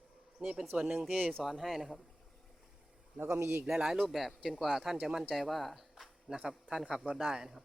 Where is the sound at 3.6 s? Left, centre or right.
Centre.